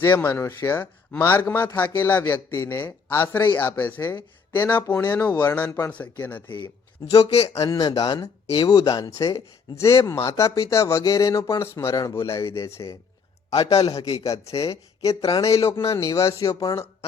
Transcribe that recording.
જે મનુષ્ય માર્ગમાં થાકેલા વ્યક્તિને આશ્રય આપે છે તેના પુણ્યનું વર્ણન પણ શક્ય નથી. જો કે અન્નદાન એવું દાન છે જે માતા પિતા વગેરેનું પણ સ્મરણ ભૂલાવી દે છે. અટલ હકીકત છે કે ત્રણેય લોકના નિવાસીઓ પણ.